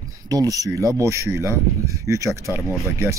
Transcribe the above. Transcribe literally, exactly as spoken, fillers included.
Dolusuyla, boşuyla yük aktarımı orada gerçekleşiyor.